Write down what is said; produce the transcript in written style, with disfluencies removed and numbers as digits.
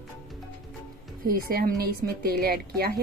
फिर से हमने इसमें तेल ऐड किया है।